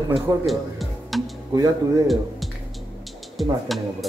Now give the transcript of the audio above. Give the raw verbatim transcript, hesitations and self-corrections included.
Mejor que cuidar tu dedo. ¿Qué más tenemos por